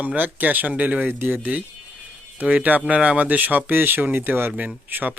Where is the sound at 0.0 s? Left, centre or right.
Right.